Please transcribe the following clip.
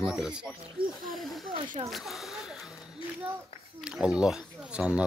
Rəhmət eləsin. Allah canlar.